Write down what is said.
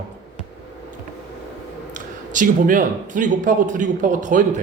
지금 보면 둘이 곱하고 둘이 곱하고 더해도 돼.